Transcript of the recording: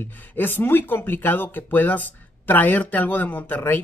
Es muy complicado que puedas traerte algo de Monterrey.